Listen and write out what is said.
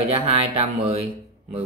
Cho 210.